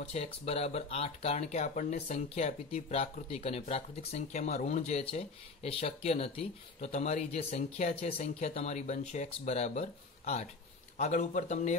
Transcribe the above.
છે એક્સ બરાબર 8, કારણ કે આપણને સંખ્યા આપી હતી પ્રાકૃતિક અને પ્રાકૃતિક સંખ્યામાં ઋણ જે છે એ શક્ય નથી. તો તમારી જે સંખ્યા છે, સંખ્યા તમારી બનશે એક્સ બરાબર 8. આગળ ઉપર તમને.